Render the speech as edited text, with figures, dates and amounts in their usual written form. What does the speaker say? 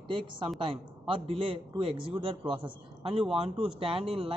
Take some time or delay to execute that process, and you want to stand in line.